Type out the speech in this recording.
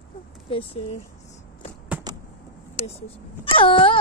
Fishes. Fishes.